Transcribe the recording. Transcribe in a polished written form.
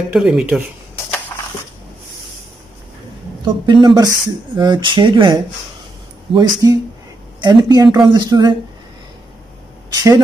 Collector emitter. तो pin number 6 जो है वो इसकी NPN transistor है। 6।